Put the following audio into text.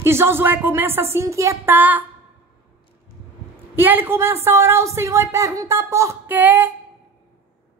E Josué começa a se inquietar. E ele começa a orar ao Senhor e perguntar por quê.